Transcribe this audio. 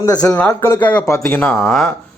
இந்த சில நாட்களுக்காக பார்த்தீங்கன்னா.